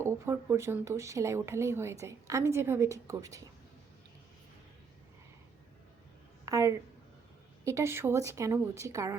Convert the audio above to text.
ওপর পর্যন্ত সেলাই ওঠালেই হয়ে যায়, আমি যেভাবে ঠিক করছি। আর এটা সহজ কেন বলছি, কারণ